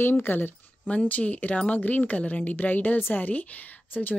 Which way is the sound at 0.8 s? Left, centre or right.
Left.